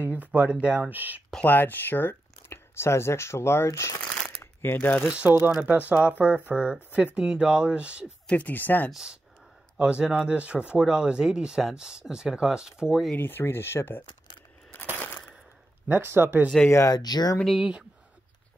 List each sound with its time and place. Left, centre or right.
0.0 s speech: right
1.4 s speech: left
5.1 s speech: right
8.3 s speech: left
8.9 s speech: centre
13.1 s speech: left
14.7 s crushing: left
15.9 s speech: right
16.9 s speech: left
17.6 s speech: centre